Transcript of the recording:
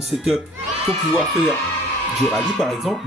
Setup pour pouvoir faire du rallye par exemple.